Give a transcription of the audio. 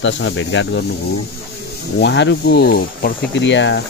जनतासँग भेटघाट गर्नुभयो, उहाँहरूको प्रतिक्रिया।